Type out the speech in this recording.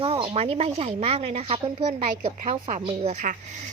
งอกออกมานี่ใบใหญ่มากเลยนะคะ เพื่อนๆใบเกือบเท่าฝ่ามือค่ะ